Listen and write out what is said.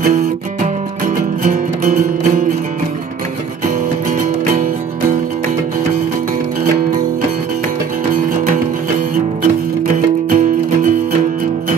(no speech)